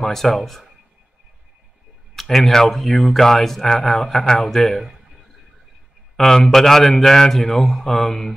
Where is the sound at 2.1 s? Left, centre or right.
Centre.